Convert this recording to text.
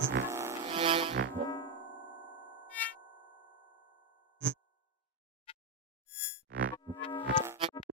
(no speech)